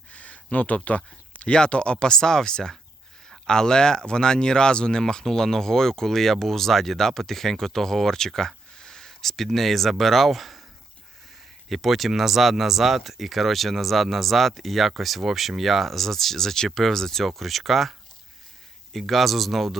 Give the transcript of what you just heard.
Ну, тобто, я то опасався, але вона ні разу не махнула ногою, коли я був ззаді, да, потихеньку того орчика з-під неї забирав. І потім назад, назад, і, коротше, назад, назад. І якось, в общем, я зачепив за цього крючка. І газу знов.